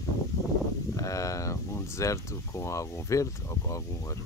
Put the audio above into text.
Um deserto com algum verde ou com algum.